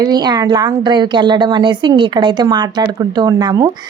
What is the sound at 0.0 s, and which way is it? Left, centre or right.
A woman's voice, centre.